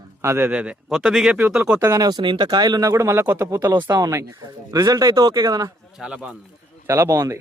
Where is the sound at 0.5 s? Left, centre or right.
Centre.